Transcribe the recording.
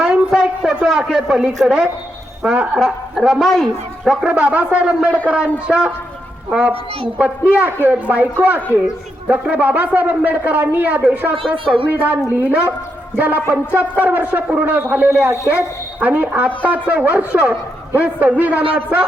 रमाईंचा एक फोटो आहे पलीकडे. रमाई डॉक्टर बाबासाहेब आंबेडकरांच्या पत्नी आहेत, बायको आहे. डॉक्टर बाबासाहेब आंबेडकरांनी या देशाचं संविधान लिहिलं, ज्याला 75 वर्ष पूर्ण झालेले आहेत आणि आताचं वर्ष हे संविधानाचं.